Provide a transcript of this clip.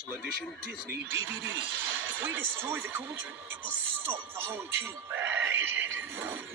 Edition Disney DVD. If we destroy the cauldron, it will stop the Horned King. Where is it?